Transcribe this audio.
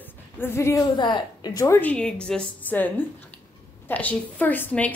The video that Georgie exists in, that she first makes.